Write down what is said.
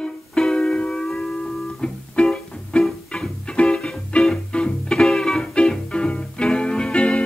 (no speech)